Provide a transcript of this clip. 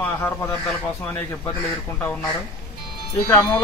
ఆహార పదార్థాల కోసం అనేక ఇబ్బందులు ఎదుర్కొంటూ ఉన్నారు. ఈ క్రమంలో.